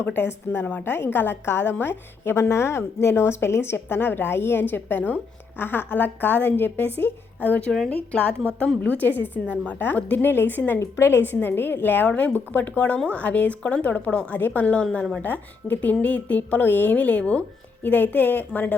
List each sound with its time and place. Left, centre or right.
0.0 s a woman's voice: left
0.6 s a woman's voice: left
0.9 s a woman's voice: left
10.8 s a woman's voice: left